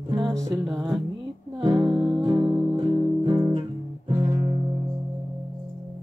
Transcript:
Nasa langit na.